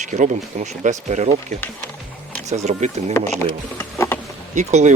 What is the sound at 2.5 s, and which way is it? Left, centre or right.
Speech, right.